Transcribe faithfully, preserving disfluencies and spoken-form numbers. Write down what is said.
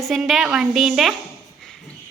ന്റെ വണ്ടീന്റെ.